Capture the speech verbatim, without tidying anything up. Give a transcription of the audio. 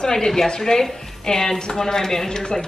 What I did yesterday, and one of my managers like